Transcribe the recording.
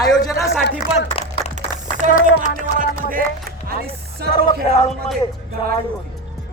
आयोजनासाठी पण सर्व मान्यवरांमध्ये आणि सर्व खेळाडूंमध्ये धडाडी होती.